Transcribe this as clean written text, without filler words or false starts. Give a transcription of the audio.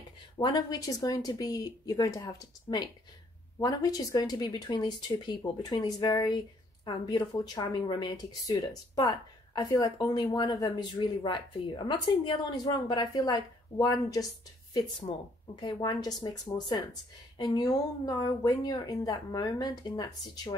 One of which is going to be, you're going to have to make. One of which is going to be between these two people, between these very beautiful, charming, romantic suitors. But I feel like only one of them is really right for you. I'm not saying the other one is wrong, but I feel like one just fits more, okay? One just makes more sense. And you'll know when you're in that moment, in that situation.